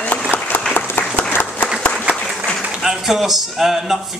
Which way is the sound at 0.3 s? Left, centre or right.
Left.